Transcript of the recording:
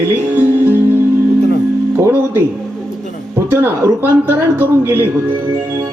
गेली. कोण होती? पुतना. रूपांतरण करून गेली होती.